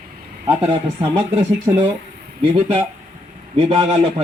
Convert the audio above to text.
ఆ తర్వాత సమగ్ర శిక్షలో వివిధ విభాగాల్లో.